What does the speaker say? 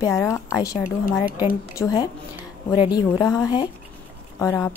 प्यारा eye shadow हमारा tint जो है वो रेडी हो रहा है। और आप।